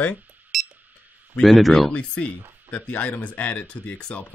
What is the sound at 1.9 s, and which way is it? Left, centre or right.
Speech, left.